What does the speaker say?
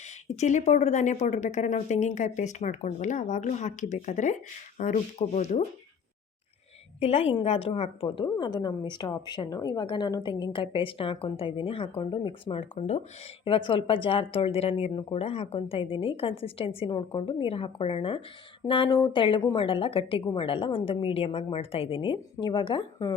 ಈ chilli powder, ಧನಿಯಾ powder ಬೇಕಾದ್ರೆ ನಾವು ತೆಂಗಿನಕಾಯಿ ಪೇಸ್ಟ್ ಮಾಡ್ಕೊಂಡ್ವಲ್ಲ, ಆವಾಗಲೂ ಹಾಕಿ ಬೇಕಾದರೆ ರುಬ್ಕೋಬೋದು, ಇಲ್ಲ ಹಿಂಗಾದರೂ ಹಾಕ್ಬೋದು, ಅದು ನಮ್ಮ ಇಷ್ಟ ಆಪ್ಷನ್ನು. ಇವಾಗ ನಾನು ತೆಂಗಿನಕಾಯಿ ಪೇಸ್ಟ್ನ ಹಾಕ್ಕೊತಾ ಇದ್ದೀನಿ. ಹಾಕ್ಕೊಂಡು ಮಿಕ್ಸ್ ಮಾಡಿಕೊಂಡು ಇವಾಗ ಸ್ವಲ್ಪ ಜಾರ್ ತೊಳೆದಿರೋ ನೀರನ್ನು ಕೂಡ ಹಾಕ್ಕೊತಾ ಇದ್ದೀನಿ. ಕನ್ಸಿಸ್ಟೆನ್ಸಿ ನೋಡಿಕೊಂಡು ನೀರು ಹಾಕ್ಕೊಳ್ಳೋಣ. ನಾನು ತೆಳ್ಳಗೂ ಮಾಡಲ್ಲ, ಗಟ್ಟಿಗೂ ಮಾಡಲ್ಲ, ಒಂದು ಮೀಡಿಯಮಾಗಿ ಮಾಡ್ತಾಯಿದ್ದೀನಿ ಇವಾಗ.